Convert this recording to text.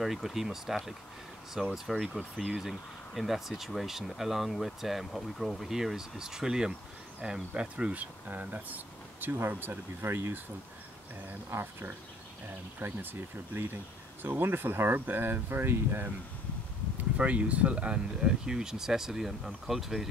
Very good hemostatic, so it's very good for using in that situation, along with what we grow over here is trillium, bethroot, and that's two herbs that would be very useful after pregnancy if you're bleeding. So a wonderful herb, very useful, and a huge necessity on cultivating.